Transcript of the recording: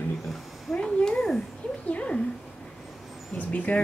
Where are you? Come here. He's bigger.